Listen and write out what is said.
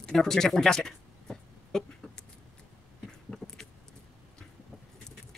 And our gasket. Oh.